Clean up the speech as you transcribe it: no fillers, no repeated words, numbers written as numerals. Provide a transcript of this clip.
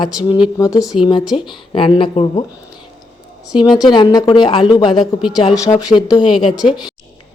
5 minute মতো সিম আছে রান্না করব। সিম আছে রান্না করে আলু, বাঁধাকপি, চাল সব সেদ্ধ হয়ে গেছে।